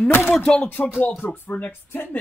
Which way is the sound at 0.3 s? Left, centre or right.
Centre.